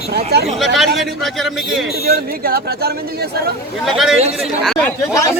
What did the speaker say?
ఇళ్ళ కాడికి ఎందుకు ప్రచారం మీకు? మీకు కదా ప్రచారం ఎందుకు చేస్తారు? ఇళ్ళ కాడ ఎందుకు?